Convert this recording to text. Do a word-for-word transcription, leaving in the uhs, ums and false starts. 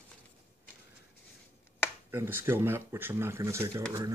And the skill map, which I'm not going to take out right now.